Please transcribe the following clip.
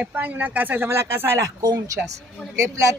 España una casa que se llama la Casa de las Conchas, que es plata.